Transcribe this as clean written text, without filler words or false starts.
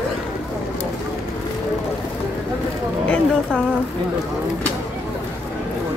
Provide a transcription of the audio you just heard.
遠藤さん。